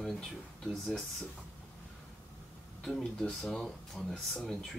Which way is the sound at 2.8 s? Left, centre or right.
Centre.